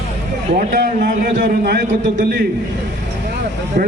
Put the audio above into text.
ವಾಟಾಳ್ ನಾಗರಾಜ್ ಅವರ ನಾಯಕತ್ವದಲ್ಲಿ.